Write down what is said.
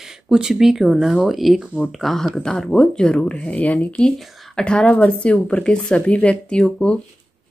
कुछ भी क्यों ना हो, एक वोट का हकदार वो जरूर है। यानी कि 18 वर्ष से ऊपर के सभी व्यक्तियों को।